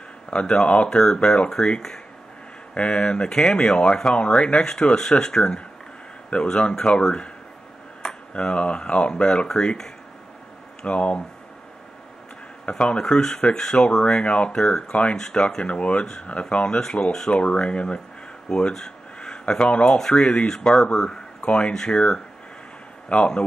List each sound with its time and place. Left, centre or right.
0.3 s speech: left
0.8 s speech: centre
2.7 s speech: left
4.6 s speech: centre
8.3 s speech: left
10.9 s speech: left
12.6 s speech: left
14.0 s speech: left
15.6 s speech: left
16.8 s speech: centre
20.4 s speech: centre
23.0 s speech: left